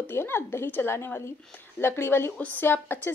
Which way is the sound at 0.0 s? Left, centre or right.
Left.